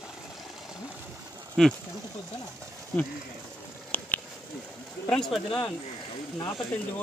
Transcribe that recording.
Friends பார்த்தீங்கன்னா 45.